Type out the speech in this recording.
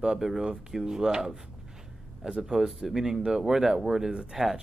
Ba Berov Gilulav, as opposed to, meaning where that word is attached.